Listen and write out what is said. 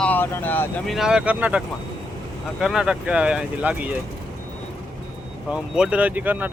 આ અટાણે આ જમીન આવે કર્ણાટકમાં. આ કર્ણાટક કહેવાય, અહીંથી લાગી જાય બોર્ડર હજી કર્ણાટક.